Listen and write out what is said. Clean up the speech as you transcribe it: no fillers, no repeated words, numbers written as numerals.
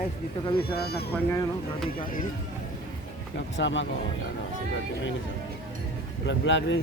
Guys, dito kami sa Nacpan ngayon, no? Grabe ka init. Yung kasama ko, ano, si Brad Jimenez. Oh. Vlog-vlog rin.